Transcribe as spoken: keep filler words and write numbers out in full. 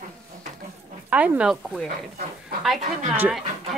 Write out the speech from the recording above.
I milk weird. I cannot.